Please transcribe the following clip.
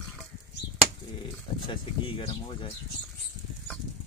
कि अच्छे से घी गर्म हो जाए।